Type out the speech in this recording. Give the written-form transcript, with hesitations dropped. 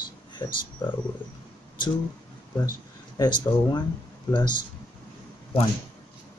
X power 2 plus x power 1 plus 1.